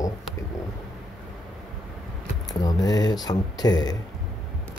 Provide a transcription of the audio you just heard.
그리고 그 다음에 상태.